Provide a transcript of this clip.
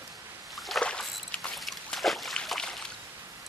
(no speech)